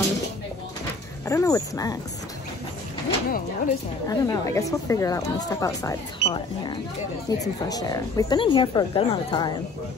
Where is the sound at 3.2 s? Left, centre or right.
Left.